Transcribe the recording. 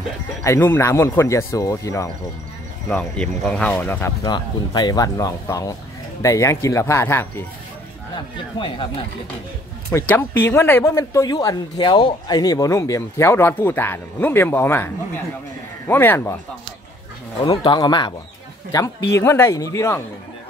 ไอ้หนุ่มหน้ามนต์คนยโสพี่น้องผม น้องเอ็มของเฮาเนาะครับเนาะ คุณไพวัน น้องตอง ได้หยังกินละผ้าทางพี่ น้ำเก๊กฮวยครับ น้ำเก๊กฮวย โอ้ย จำปีกมันได้บ่ แม่นตัวอยู่อันแถวไอ้นี่บ่ หนุ่มเอ็ม แถวดอนปู่ตาน่ะ หนุ่มเอ็มบ่เอามา บ่แม่นครับ บ่แม่นบ่ โอ้ หนุ่มตองเอามาบ่ จำปีกมันได้นี่พี่น้อง